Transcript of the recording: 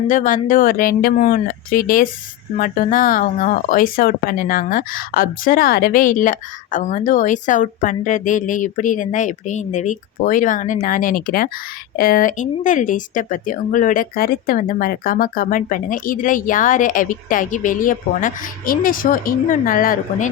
வந்து ஒரு 2-3 3 டேஸ் மட்டும்தான் அவங்க வாய்ஸ் அவுட் பண்ணினாங்க. அப்சரா அறவே இல்லை. அவங்க வந்து வாய்ஸ் அவுட் பண்ணுறதே இல்லை. இப்படி இருந்தால் எப்படியும் இந்த வீக் போயிடுவாங்கன்னு நான் நினைக்கிறேன். இந்த லிஸ்ட்டை பற்றி உங்களோட கருத்தை வந்து மறக்காமல் கமெண்ட் பண்ணுங்கள். இதில் யார் எவிக்ட் ஆகி வெளியே போனால் இந்த ஷோ இன்னும் நல்லா இருக்கும்னு.